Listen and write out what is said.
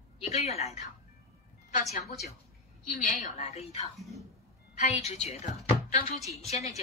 一个月来一趟，到前不久，一年也有来个一趟。他一直觉得当初锦衣仙那件。